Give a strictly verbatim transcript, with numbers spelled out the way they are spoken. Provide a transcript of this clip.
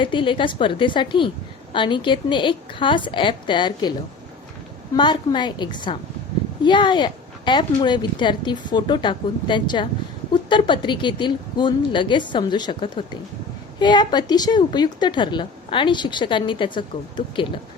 शाळेतील एका स्पर्धेसाठी अनिकेतने एक खास ॲप तयार केलं, मार्क माय एक्झाम. या ॲपमुळे विद्यार्थी फोटो टाकून त्यांच्या उत्तरपत्रिकेतील गुण लगेच समजू शकत होते. हे ॲप अतिशय उपयुक्त ठरलं आणि शिक्षकांनी त्याचं कौतुक केलं.